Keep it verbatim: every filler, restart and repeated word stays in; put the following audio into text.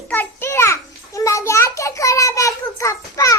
ಕೊಟ್ಟಿರ, ನಿಮಗೆ ಯಾಕೆ ಕೊಡಬೇಕು ಕಪ್ಪ?